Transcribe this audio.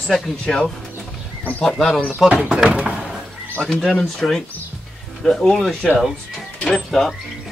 Second shelf and pop that on the potting table, I can demonstrate that all of the shelves lift up.